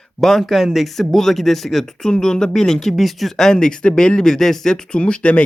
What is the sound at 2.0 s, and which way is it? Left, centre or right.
Speech, centre.